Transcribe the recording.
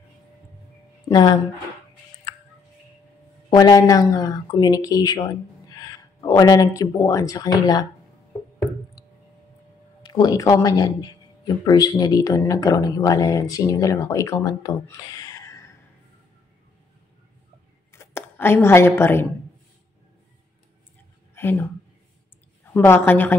Na wala nang communication, wala nang kibuan sa kanila. Kung ikaw man yan, yung person niya dito na nagkaroon ng hiwalayan sa inyong dalawa, kung ikaw man to, ay mahal niya pa rin. Ayun o. Baka kanya-kanya.